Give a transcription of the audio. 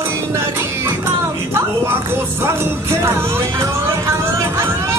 なり。ここは御三家。押して押して。